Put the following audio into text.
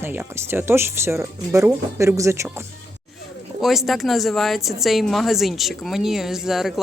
Якості. Отож, все, беру рюкзачок. Ось так називається цей магазинчик. Мені за рекламу.